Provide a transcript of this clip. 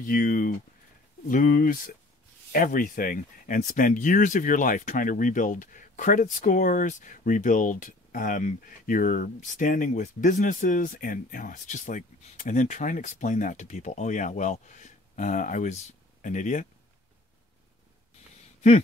You lose everything and spend years of your life trying to rebuild credit scores, rebuild your standing with businesses, and it's just like, and then try and explain that to people. Oh yeah, well, I was an idiot.